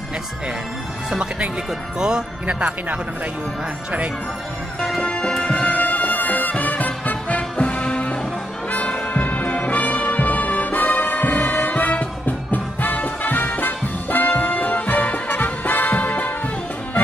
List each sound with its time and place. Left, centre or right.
1.1 s speech: centre
2.4 s speech: right
5.0 s music: centre